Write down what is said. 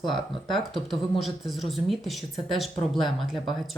Складно, так? Тобто ви можете зрозуміти, що це теж проблема для багатьох.